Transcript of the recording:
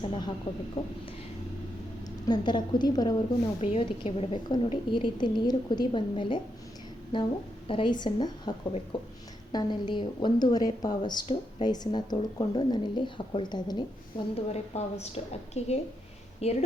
ಹಾಕೋಬೇಕು. ನಂತರ ಕುದಿ ಬರೋವರೆಗೂ ನಾವು ಬೇಯೋದಕ್ಕೆ ಬಿಡಬೇಕು. ನೋಡಿ, ಈ ರೀತಿ ನೀರು ಕುದಿ ಬಂದಮೇಲೆ ನಾವು ರೈಸನ್ನು ಹಾಕೋಬೇಕು. ನಾನಿಲ್ಲಿ 1.5 ಪಾವಷ್ಟು ರೈಸನ್ನು ತೊಳ್ಕೊಂಡು ನಾನಿಲ್ಲಿ ಹಾಕ್ಕೊಳ್ತಾ ಇದ್ದೀನಿ. 1.5 ಪಾವಷ್ಟು ಅಕ್ಕಿಗೆ 2.